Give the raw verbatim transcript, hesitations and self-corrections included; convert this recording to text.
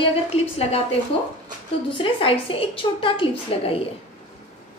अगर क्लिप्स लगाते हो तो दूसरे साइड से एक छोटा क्लिप्स लगाइए।